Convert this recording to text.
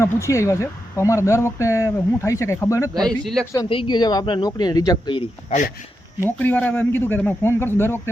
પૂછી આવ્યા છે, તો અમારે દર વખતે હવે શું થાય છે કઈ ખબર નથી ગઈ પડતી. સિલેક્શન થઈ ગયું છે, હવે આપણે નોકરીને રિજેક્ટ કરી. હાલો. નોકરી વાળા એમ કીધું કે તમે ફોન કરશો દર વખતે.